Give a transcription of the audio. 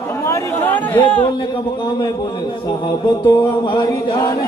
ये बोलने का मुकाम है, बोले साहब तो हमारी जान।